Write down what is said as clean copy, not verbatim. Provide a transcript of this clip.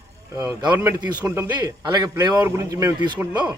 Government తీసుకుంటుంది. అలాగే flyover గురించి మేము తీసుకుంటున్నాం.